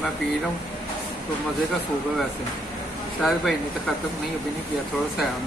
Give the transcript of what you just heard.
मैं पी रहा हूँ तो मज़े का सूप है वैसे। शायद भाई ने तो ख़त्म नहीं, अभी नहीं किया, थोड़ा सा है।